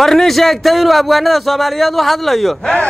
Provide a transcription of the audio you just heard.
War nin sheegtay inuu abwaanada Soomaaliyeed u hadlayo.